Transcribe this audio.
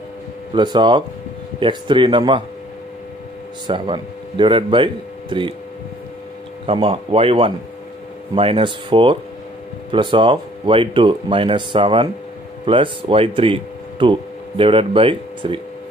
Plus of x3 என்னம்மா? 7 divided by 3 comma y1 minus 4 plus of y2 minus 7 plus y3 2 divided by 3.